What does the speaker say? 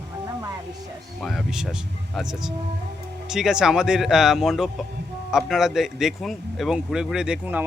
আমার নাম মায়া বিশ্বাস। মায়া বিশ্বাস। আচ্ছা আচ্ছা, ঠিক আছে। আমাদের মণ্ডপ আপনারা দেখুন এবং ঘুরে ঘুরে দেখুন।